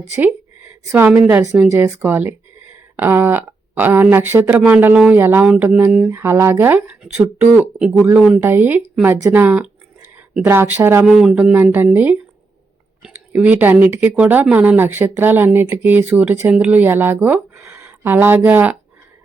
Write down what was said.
వచ్చి స్వామిని దర్శనం చేసుకోవాలి. నక్షత్ర మండలం ఎలా ఉంటుందని అలాగా చుట్టూ గుళ్ళు ఉంటాయి, మధ్యన ద్రాక్షారామం ఉంటుందంటండి. వీటన్నిటికీ కూడా మన నక్షత్రాలన్నిటికీ సూర్యచంద్రులు ఎలాగో అలాగా.